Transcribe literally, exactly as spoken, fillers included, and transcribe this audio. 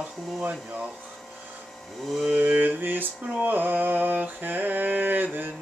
Luaineach, Nuair bhíos bruach.